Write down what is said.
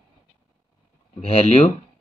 Value.